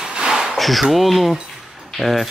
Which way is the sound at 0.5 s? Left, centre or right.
Centre.